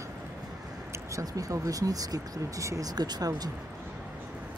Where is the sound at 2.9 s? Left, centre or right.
Right.